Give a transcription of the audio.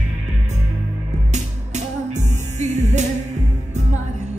I'm feeling mighty.